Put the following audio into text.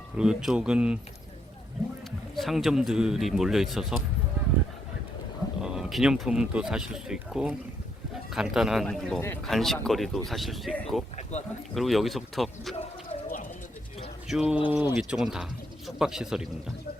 그리고 이쪽은 상점들이 몰려 있어서 기념품도 사실 수 있고 간단한 뭐 간식거리도 사실 수 있고, 그리고 여기서부터 쭉 이쪽은 다 숙박시설입니다.